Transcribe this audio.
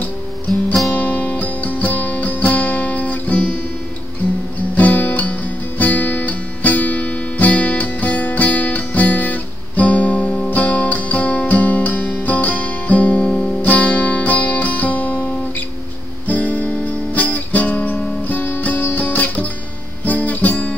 (no speech)